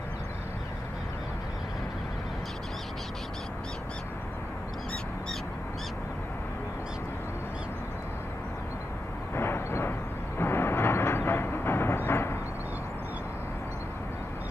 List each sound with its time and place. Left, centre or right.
9.3 s vehicle: left